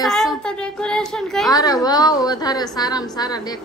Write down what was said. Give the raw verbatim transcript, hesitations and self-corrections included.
તો ડેકોરેશન. અરે બહુ વધારે સારામાં સારા.